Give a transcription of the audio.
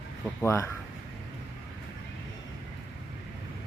กว่าๆ